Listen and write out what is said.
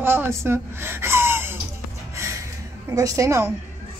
Nossa. Não gostei, não.